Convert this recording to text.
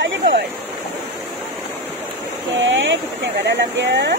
Je kot. Okay, kita tengok kat dalam dia.